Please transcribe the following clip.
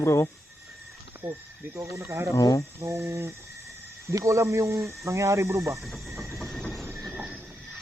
Bro. Oh, dito ako nakaharap Oo. bro. Nung di ko alam yung nangyari bro ba.